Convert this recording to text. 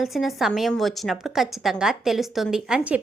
సమయం వచ్చినప్పుడు ఖచ్చితంగా తెలుస్తుంది అని చెప్పి.